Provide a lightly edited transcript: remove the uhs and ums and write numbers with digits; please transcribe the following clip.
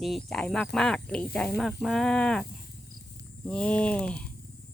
ดีใจมากๆ ดีใจมากๆ นี่